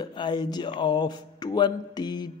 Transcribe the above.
Age of 20.